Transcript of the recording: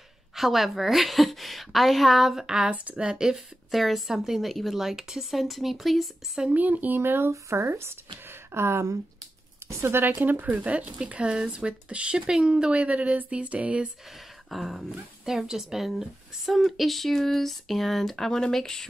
However, I have asked that if there is something that you would like to send to me, please send me an email first, so that I can approve it, because with the shipping the way that it is these days, there have just been some issues, and I want to make